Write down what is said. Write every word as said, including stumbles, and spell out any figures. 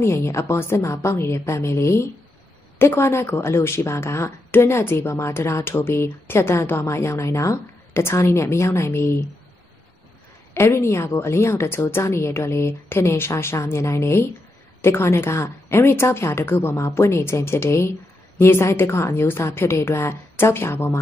ရံရဲ့အပေါ်စစ်မှာပေါက်နေတဲ့ပန်းပဲလေ။တစ်ခွာနက်ကိုအလိုရှိပါကတွင်းနက်ကြီးပေါ်မှာတရားထိုးပြီးဖြတ်တန်းသွားမှရောက်နိုင်တာတခြားနည်းနဲ့မရောက်နိုင်ဘူး။အဲ့ဒီနေရာကိုအလင်းရောင်တချို့ကြားနေတဲ့အတွက်လေထင်ထင်ရှားရှားမြင်နိုင်တယ်။တစ်ခွာနက်ကအဲ့ဒီကြောက်ဖြာတစ်ခုပေါ်မှာပွင့်နေခြင်းဖြစ်တယ်။မြေဆိုင်တစ်ခွအမျိုးအစားဖြစ်တဲ့အတွက်ကြောက်ဖြာပေါ်မှာ